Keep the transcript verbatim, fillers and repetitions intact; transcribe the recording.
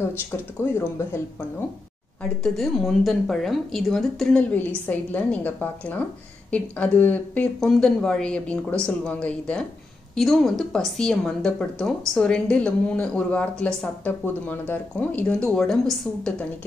வச்சுக்கிறதுக்கும் இது ரொம்ப ஹெல்ப் பண்ணும். அடுத்தது மொந்தன் பழம். இது வந்து திருநெல்வேலி சைடில் நீங்கள் பார்க்கலாம். இட் அது பேர் பொந்தன் வாழை அப்படின்னு கூட சொல்லுவாங்க இதை. இதுவும் வந்து பசியை மந்தப்படுத்தும். ஸோ ரெண்டு இல்லை மூணு ஒரு வாரத்தில் சாப்பிட்டா போதுமானதாக இருக்கும். இது வந்து உடம்பு சூட்டை தணிக்க.